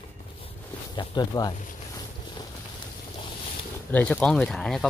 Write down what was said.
Đẹp tuyệt vời. Ở đây sẽ có người thả nha các.